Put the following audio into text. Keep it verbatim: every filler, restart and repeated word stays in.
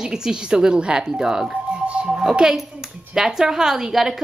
As you can see, she's a little happy dog. Yes, you are. Okay, that's our Holly. You gotta come.